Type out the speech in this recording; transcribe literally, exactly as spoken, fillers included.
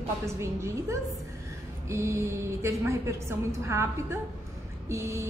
Cópias vendidas e teve uma repercussão muito rápida. E